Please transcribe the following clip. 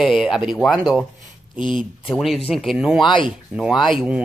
Averiguando y según ellos dicen que no hay un